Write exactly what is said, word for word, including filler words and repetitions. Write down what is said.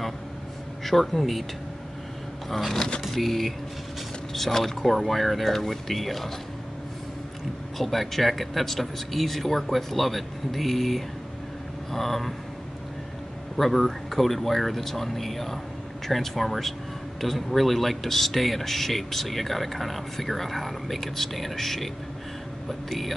Short and neat. Um, the solid core wire there with the uh, pullback jacket, that stuff is easy to work with, love it. The um, rubber coated wire that's on the uh, transformers doesn't really like to stay in a shape, so you gotta kinda figure out how to make it stay in a shape. But the